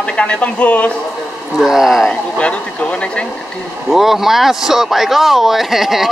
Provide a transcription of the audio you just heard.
Tekane tembus. Ya. Iku baru digawa ning sing gedhe. Wah, masuk Pak Eko.